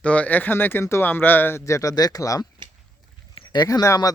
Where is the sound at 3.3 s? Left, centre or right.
Left.